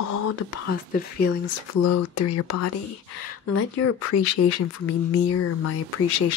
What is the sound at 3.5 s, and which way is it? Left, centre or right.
Speech, left.